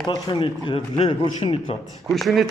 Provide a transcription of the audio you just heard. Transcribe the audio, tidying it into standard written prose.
Potasyum kurşun nitrat. Kurşun.